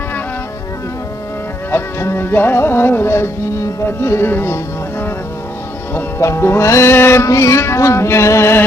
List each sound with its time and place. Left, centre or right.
1.7 s music: left
4.3 s speech: left
5.9 s music: left
7.2 s music: left